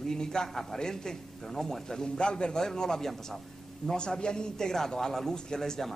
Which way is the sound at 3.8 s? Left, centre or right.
Left.